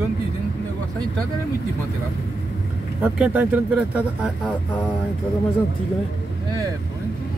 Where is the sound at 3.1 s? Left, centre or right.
Centre.